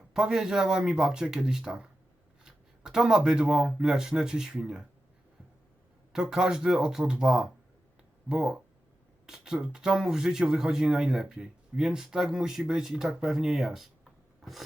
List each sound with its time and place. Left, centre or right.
0.1 s speech: centre
6.1 s speech: centre